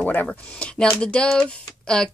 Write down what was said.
Whatever. Now the Dove